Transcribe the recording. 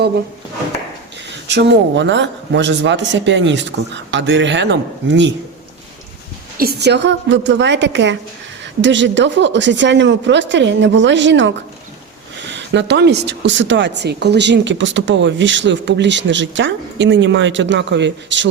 Чому вона може зватися піаністкою, а диригентом – ні? Із цього випливає таке: дуже довго у соціальному просторі не було жінок. Натомість, у ситуації, коли жінки поступово ввійшли в публічне життя і нині мають однакові з